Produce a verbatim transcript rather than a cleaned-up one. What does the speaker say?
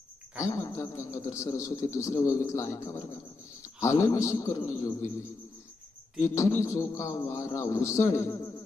काय म्हणतात गंगाधर सरस्वती दुसऱ्या ओवीतला ऐका बरं का. हलविशी कर्ण योगिले, तेथून चोका वारा उसळे.